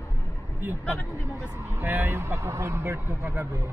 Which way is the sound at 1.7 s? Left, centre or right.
Right.